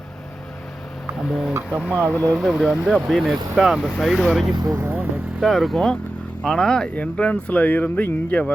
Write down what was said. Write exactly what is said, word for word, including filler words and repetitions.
அந்த கம்மா அதுலேருந்து இப்படி வந்து அப்படியே நெட்டாக அந்த சைடு வரைக்கும் போகும், நெட்டாக இருக்கும். ஆனால் என்ட்ரன்ஸில் இருந்து இங்கே.